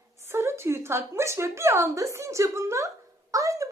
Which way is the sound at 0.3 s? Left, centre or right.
Right.